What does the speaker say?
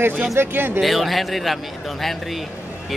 ¿Gestión de quién? De don Henry. Don Henry.